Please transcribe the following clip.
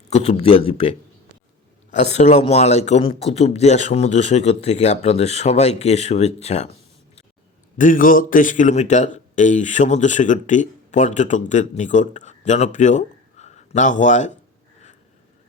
কুতুবদিয়া দ্বীপে। আসসালামু আলাইকুম, কুতুবদিয়া সমুদ্র সৈকত থেকে আপনাদের সবাইকে শুভেচ্ছা। দীর্ঘ 23 কিলোমিটার এই সমুদ্র সৈকতটি পর্যটকদের নিকট জনপ্রিয় না হওয়ায়।